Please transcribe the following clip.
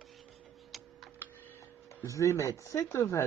Je vais mettre cet ovale.